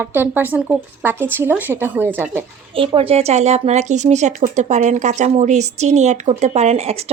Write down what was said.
10% cook বাকি ছিল, সেটা হয়ে যাবে। এই পর্যায়ে চাইলে আপনারা কিশমিশ অ্যাড করতে পারেন, কাঁচামরিচ, চিনি অ্যাড করতে পারেন এক্সট্রা।